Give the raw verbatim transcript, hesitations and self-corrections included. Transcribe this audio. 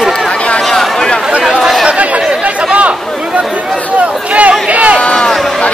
아니야 아니야 안 걸려 안 걸려. 잡아. 오케이 오케이.